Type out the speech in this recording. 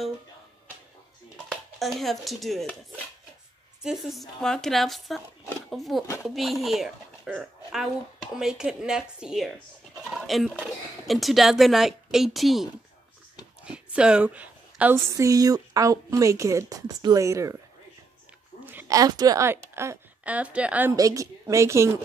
I have to do it. This is Walking Up will be here. I will make it next year in 2018. So I'll see you. I'll make it later. After I'm making.